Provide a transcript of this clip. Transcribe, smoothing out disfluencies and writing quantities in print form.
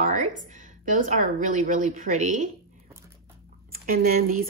Those are really, really pretty. And then these